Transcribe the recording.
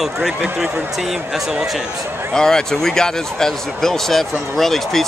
Great victory for the team, SOL champs. All right, so we got, as Bill said, from Varelli's Pizza.